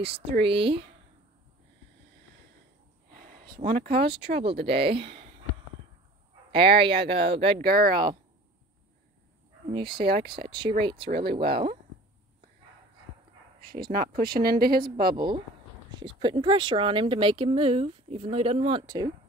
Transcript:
These three just want to cause trouble today. There you go, good girl. And you see, like I said, she rates really well. She's not pushing into his bubble. She's putting pressure on him to make him move, even though he doesn't want to.